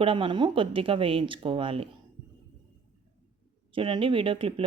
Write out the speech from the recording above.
కూడా మనము కొద్దిగా వేయించుకోవాలి. చూడండి, వీడియో క్లిప్లో.